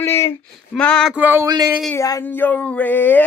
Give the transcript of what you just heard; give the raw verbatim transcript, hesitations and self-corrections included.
Mark Rowley and your